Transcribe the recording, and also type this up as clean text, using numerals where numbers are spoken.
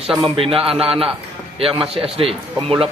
Bisa membina anak-anak yang masih SD, pemula.